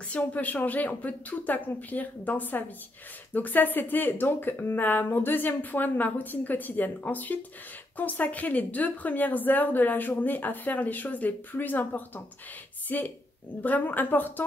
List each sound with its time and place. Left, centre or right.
0.1 s a woman's voice: centre